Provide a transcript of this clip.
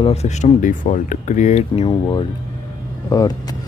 Solar system default, create new world, Earth.